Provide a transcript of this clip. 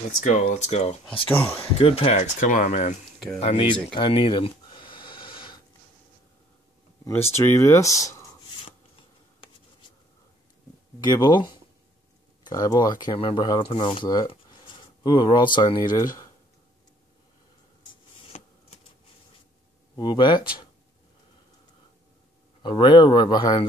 Let's go, let's go. Let's go. Good packs. Come on, man. Good I need them. Misdreavus. Gible. Gible, I can't remember how to pronounce that. Ooh, a Ralts I needed. Woobat. A rare right behind.